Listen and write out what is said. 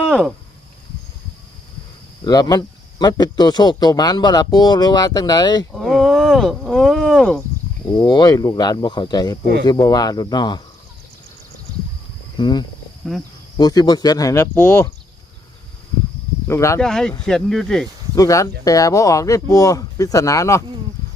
อ แล้วมันเป็นตัวโชคตัวหมานบ่ล่ะปู่หรือว่าจังได เออ เออ โอ้ย ลูกหลานบ่เข้าใจ ปู่สิบ่ว่าโลดเนาะ หืม ปู่สิบ่เขียนให้นะปู่ ลูกหลาน จะให้เขียนอยู่ดิ ลูกหลานแปลบ่ออกเด้ปู่ ปริศนาเนาะ